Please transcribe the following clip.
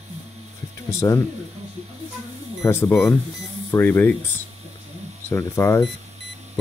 50%. Press the button, 3 beeps, 75.